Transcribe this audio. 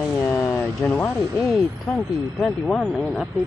Ay, January 8, 2021. Ayan, update.